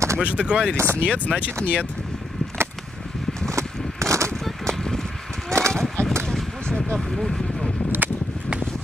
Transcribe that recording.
Мы же договорились, нет, значит нет. Они сейчас пусть отдохнут немножко.